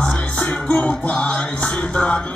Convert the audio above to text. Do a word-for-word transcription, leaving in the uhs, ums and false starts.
Și simt cu pai și drag.